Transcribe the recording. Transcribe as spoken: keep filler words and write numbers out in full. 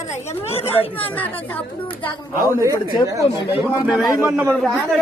అవును, ఇప్పుడు చెప్పు, మేము వేయమన్నాం.